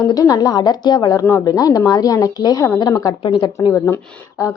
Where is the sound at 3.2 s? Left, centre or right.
Left.